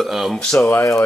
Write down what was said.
So I